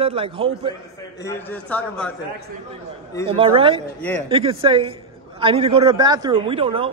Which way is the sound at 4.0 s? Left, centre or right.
Centre.